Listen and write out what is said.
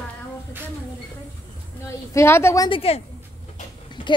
Fíjate, Wendy, que.